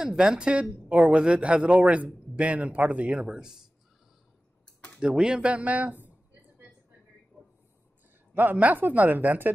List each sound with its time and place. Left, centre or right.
0.0 s a woman's voice: centre
3.3 s speech: centre
5.0 s a woman's voice: centre
8.4 s a woman's voice: right